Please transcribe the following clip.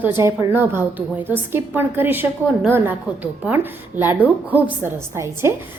તો જાયફળ ન ભાવતું હોય તો સ્કીપ પણ કરી શકો, ન નાખો તો પણ લાડુ ખૂબ સરસ થાય છે.